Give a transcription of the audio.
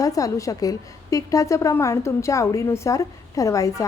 चालू शकेल. तिखटाचं प्रमाण तुमच्या आवडीनुसार ठरवायचं.